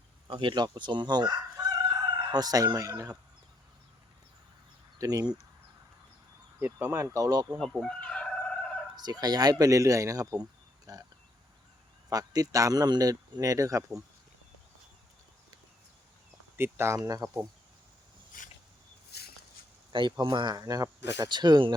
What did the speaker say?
เฮาเฮ็ดลอกผสมเฮาใส่ใหม่นะครับ ตัวนี้เฮ็ดประมาณเก้าล็อกนะครับผม สิขยายไปเรื่อยๆนะครับผมก็ ฝากติดตามนำเด้อแน่เด้อครับผม ติดตามนะครับผม ไก่พม่านะครับ แล้วก็เชิงนะ